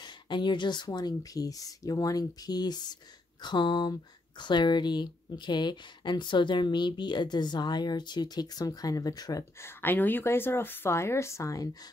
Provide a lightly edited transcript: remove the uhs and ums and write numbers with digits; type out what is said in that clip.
And you're just wanting peace. You're wanting peace, calm, clarity, okay? And so there may be a desire to take some kind of a trip. I know you guys are a fire sign.